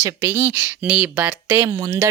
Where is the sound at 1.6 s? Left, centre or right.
Right.